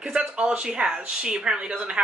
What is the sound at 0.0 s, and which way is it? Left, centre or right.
Speech, right.